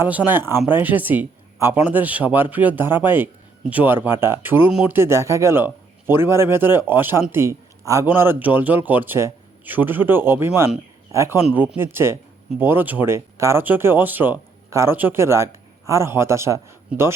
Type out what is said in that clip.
আলোচনায় আমরা এসেছি আপনাদের সবার প্রিয় ধারাবাহিক জোয়ার ভাটা। শুরুর মুহূর্তে দেখা গেল পরিবারের ভেতরে অশান্তি আগুন আরও জ্বলজ্বল করছে। ছোটো ছোটো অভিমান এখন রূপ নিচ্ছে বড় ঝড়ে। কারো চোখে অস্ত্র, কারো চোখে রাগ আর হতাশা।